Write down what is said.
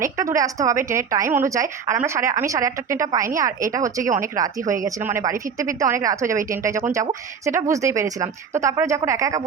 অনেকটা দূরে আসতে হবে ট্রেনের টাইম অনুযায়ী। আর আমি 8:30টার ট্রেনটা পাইনি। আর এটা হচ্ছে কি অনেক রাতই হয়ে গেছিলো, মানে বাড়ি ফিরতে ফিরতে অনেক রাত হয়ে যাবে এই ট্রেনটায় যখন যাবো, সেটা বুঝতেই পেরেছিলাম। তো তারপরে যখন একা একা।